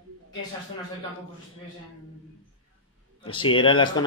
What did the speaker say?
Que esas zonas del campo pues estuviesen. Sí, eran las zonas.